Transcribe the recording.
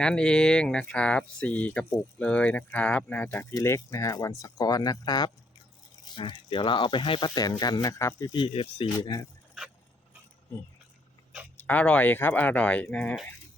นั่นเองนะครับ4กระปุกเลยนะครับนะจากพี่เล็กนะฮะวันสกรนะครับ นะเดี๋ยวเราเอาไปให้ป้าแตนกันนะครับพี่พี่ FC นะฮะ นี่ อร่อยครับอร่อยนะฮะ